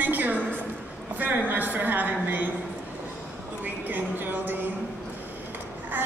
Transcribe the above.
Thank you very much for having me, Loic and Geraldine.